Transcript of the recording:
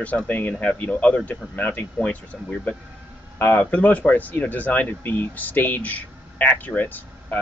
Or something and have, you know, other different mounting points or something weird. But for the most part, it's, you know, designed to be stage accurate.